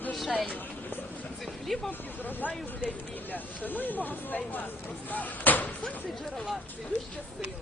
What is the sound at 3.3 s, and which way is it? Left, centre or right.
Speech, left.